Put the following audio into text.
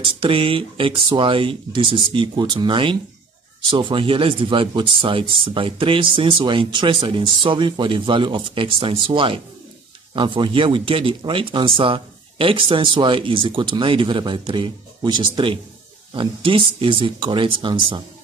3xy, this is equal to 9. So from here, let's divide both sides by 3 since we're interested in solving for the value of x times y. And from here, we get the right answer. X times y is equal to 9 divided by 3, which is 3. And this is the correct answer.